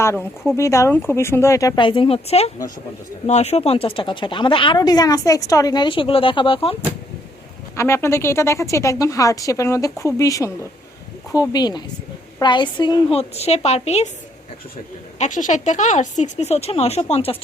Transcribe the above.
দারুণ, খুবই দারুণ, খুবই সুন্দর। এটার প্রাইসিং হচ্ছে 950 টাকা। 950 টাকা ছয়টা। আমাদের আরও ডিজাইন আছে এক্সট্রা অর্ডিনারি, সেগুলো দেখাবো এখন। আমি আপনাদেরকে এটা দেখাচ্ছি, এটা একদম হার্ট শেপের মধ্যে, খুবই সুন্দর, খুবই নাইস। প্রাইসিং হচ্ছে পার পিস 160 টাকা। 160 টাকা, আর 6 পিস হচ্ছে 950।